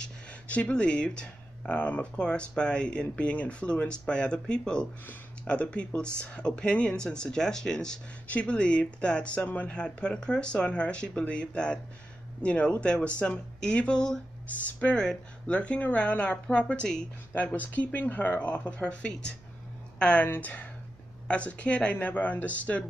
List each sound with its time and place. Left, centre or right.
0.0 s speech: centre
17.3 s speech: left